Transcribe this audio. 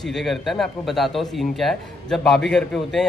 चीज़ें करता है। मैं आपको बताता हूँ सीन क्या है। जब भाभी घर पे होते हैं।